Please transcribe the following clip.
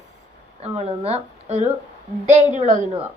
നമ്മളൊന്ന് ഒരു ഡെയിലി വ്ളോഗിന് പോവാം.